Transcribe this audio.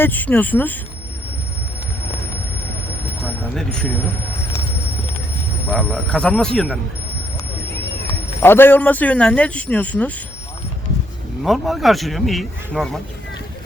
Ne düşünüyorsunuz? Bu konuda ne düşünüyorum? Vallahi kazanması yönden mi? Aday olması yönünden ne düşünüyorsunuz? Normal karşılıyorum, iyi, normal.